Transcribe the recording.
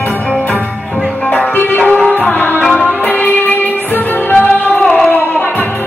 Tiếng.